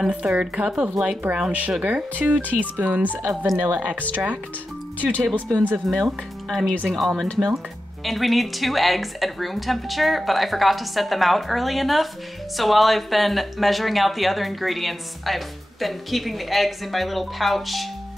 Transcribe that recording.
1/3 cup of light brown sugar, 2 teaspoons of vanilla extract, 2 tablespoons of milk. I'm using almond milk. And we need 2 eggs at room temperature, but I forgot to set them out early enough. So while I've been measuring out the other ingredients, I've been keeping the eggs in my little pouch.